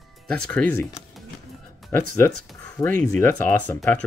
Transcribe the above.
That's crazy. That's crazy. That's awesome. Patrick.